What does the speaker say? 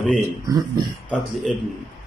بين قتل ابن.